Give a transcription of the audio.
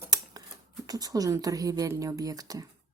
Тут схоже на торгівельні об'єкти.